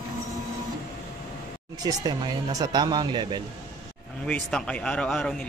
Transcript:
System ay nasa tama ang level. Ang waste tank ay araw-araw.